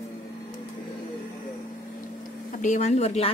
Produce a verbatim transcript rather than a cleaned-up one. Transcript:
அப்படியே வந்து ஒரு கிளாஸ்.